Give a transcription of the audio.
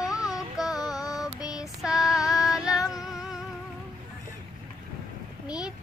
কবে সালাম।